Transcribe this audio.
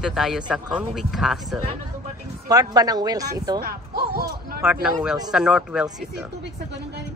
Dito tayo sa Conwy Castle. Part ba ng Wales ito? Oo. Part ng Wales. Sa North Wales ito. 2 weeks ago, nanggaling.